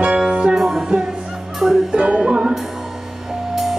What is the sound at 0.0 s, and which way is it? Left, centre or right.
Music, centre.